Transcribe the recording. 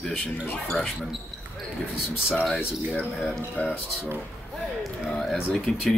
Addition as a freshman, gives us some size that we haven't had in the past. So as they continue.